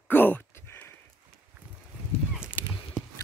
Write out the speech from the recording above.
Goot.